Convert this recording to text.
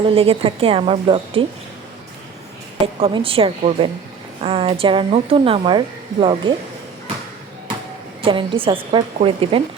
লেগে থাকে আমার ব্লগটি like, comment, share করবেন। আর যারা নতুন আমার ব্লগে চ্যানেলটি সাবস্ক্রাইব করে দিবেন।